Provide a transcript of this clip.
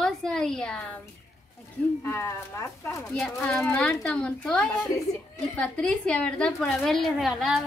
Y a Marta Montoya y Patricia, ¿verdad? Por haberles regalado.